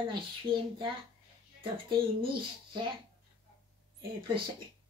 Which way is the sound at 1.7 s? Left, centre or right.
Right.